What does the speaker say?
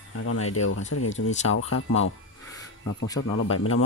Hai con này đều sản xuất 1906, khác màu và công suất nó là 75W.